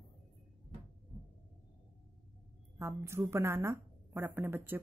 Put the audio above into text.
आप ज़रूर बनाना और अपने बच्चे।